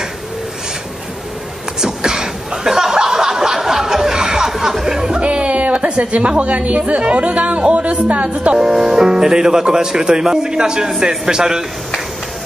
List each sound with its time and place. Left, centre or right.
1.8 s chuckle: centre
5.2 s a woman's voice: right
8.5 s speech: centre